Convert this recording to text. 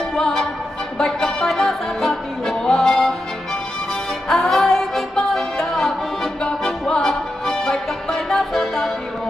Vaikka painaa 100 kiloa. Äiti pandaa puhun kapua, vaikka painaa 100 kiloa.